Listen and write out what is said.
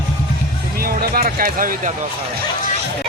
तुम्ही एवढं बारकाय सावी त्यात वसाळा.